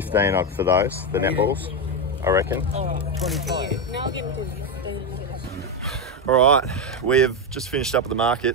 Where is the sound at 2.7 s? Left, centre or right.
Right.